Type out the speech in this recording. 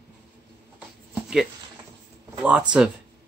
Get lots of